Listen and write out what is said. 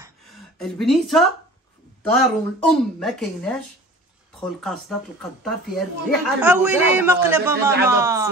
البنيته الدار والام ما كايناش، تدخل قاصده تلقى الدار فيها الريحة. اويلي مقلبه ماما.